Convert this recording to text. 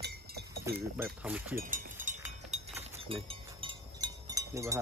គឺបែបធម្មជាតិនេះ។ នេះបើ។